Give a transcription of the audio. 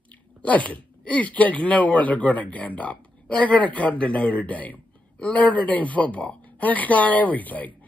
Listen, these kids know where they're going to end up. They're going to come to Notre Dame. Notre Dame football has got everything.